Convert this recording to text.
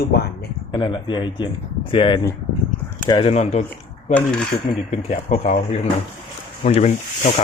อยู่บ้านเนี่ย ก็นั่นแหละเสียไอเจียนเสียไอ้นี่ เสียไอเซนอนตัวว่านี่สุกมันจะเป็นแถบขาวๆที่ข้างหลัง มันจะเป็นขาว